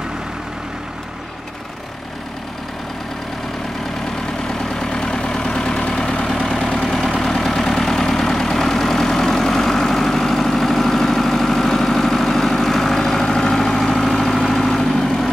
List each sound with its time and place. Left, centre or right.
4.5 s vehicle: centre
6.2 s vehicle: centre